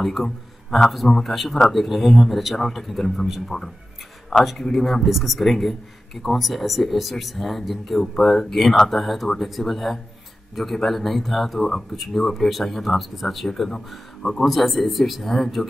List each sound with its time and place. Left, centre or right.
0.0 s speech: centre
3.5 s speech: centre
4.4 s speech: centre
14.4 s speech: centre